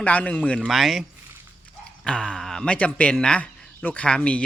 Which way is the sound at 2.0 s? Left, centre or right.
Centre.